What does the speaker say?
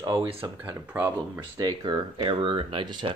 Always some kind of problem, mistake, or error, and I just have